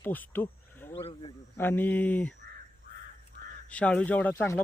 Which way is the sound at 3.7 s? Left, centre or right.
Centre.